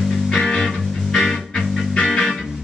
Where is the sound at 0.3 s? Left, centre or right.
Centre.